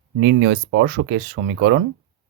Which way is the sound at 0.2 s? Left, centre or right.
Right.